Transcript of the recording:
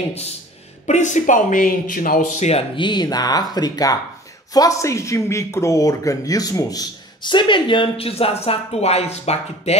Principalmente na Oceania e na África, fósseis de micro-organismos semelhantes às atuais bactérias.